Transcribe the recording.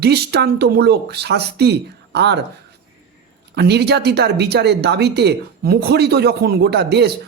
দৃষ্টান্তমূলক শাস্তি আর নির্যাতিতার বিচারের দাবিতে মুখরিত যখন গোটা দেশ,